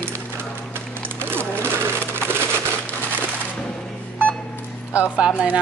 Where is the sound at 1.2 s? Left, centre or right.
Right.